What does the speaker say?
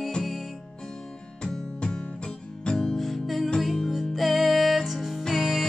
Then we were there to feel.